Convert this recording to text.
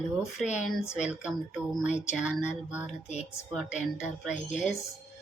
Hello friends, welcome to my channel Bharat Expert Enterprises.